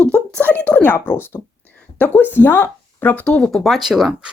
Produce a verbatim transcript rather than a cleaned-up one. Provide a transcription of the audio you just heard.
Взагалі дурня просто. Так ось я раптово побачила.